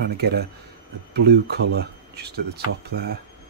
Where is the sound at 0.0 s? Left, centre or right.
Right.